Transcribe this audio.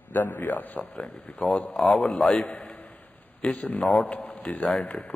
Then we are suffering because our life is not designed to